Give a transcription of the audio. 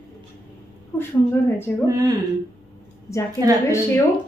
খুব সুন্দর হয়েছে গো। যাকে দেবে সেও।